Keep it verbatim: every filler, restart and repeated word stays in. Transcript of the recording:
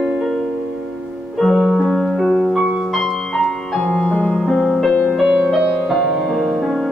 (no speech)